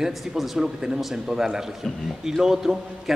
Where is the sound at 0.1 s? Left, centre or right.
Centre.